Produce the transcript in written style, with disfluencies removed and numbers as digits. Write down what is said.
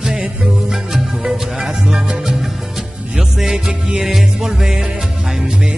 De tu corazón. Yo sé que quieres volver a empezar.